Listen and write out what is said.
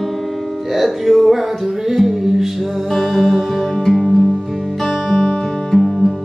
that you are the reason.